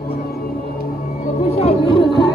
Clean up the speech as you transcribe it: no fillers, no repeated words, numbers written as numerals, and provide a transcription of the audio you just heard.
Vou puxar o livro.